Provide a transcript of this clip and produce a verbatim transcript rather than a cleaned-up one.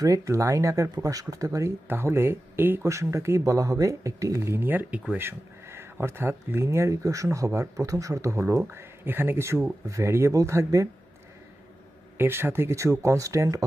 Straight line আকার প্রকাশ করতে পারি, তাহলে এই ইকুয়েশনটাকেই বলা হবে একটি লিনিয়ার ইকুয়েশন। অর্থাৎ লিনিয়ার ইকুয়েশন হবার প্রথম শর্ত হলো এখানে কিছু ভ্যারিয়েবল থাকবে, এর সাথে কিছু কনস্ট্যান্ট।